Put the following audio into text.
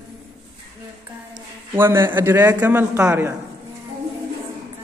وما أدراك ما القارعة.